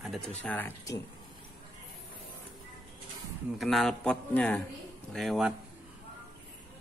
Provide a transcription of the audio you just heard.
Ada tulisannya racing. Knalpotnya lewat.